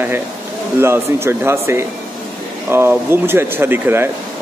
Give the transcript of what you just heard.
है लाल सिंह चड्ढा से, वो मुझे अच्छा दिख रहा है।